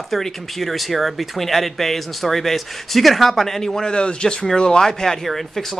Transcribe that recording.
30 computers here between edit bays and story bays. So you can hop on any one of those just from your little iPad here and fix a